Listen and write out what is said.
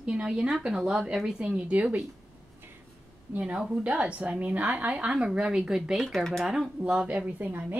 You know, you're not going to love everything you do, but you know, who does? I mean, I'm a very good baker, but I don't love everything I make.